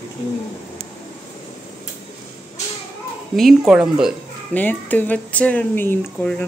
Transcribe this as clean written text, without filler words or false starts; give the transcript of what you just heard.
மீன் குழம்பு, நேற்று வச்ச மீன் குழம்பு.